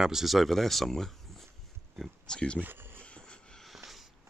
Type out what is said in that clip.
Abbas is over there somewhere. Excuse me.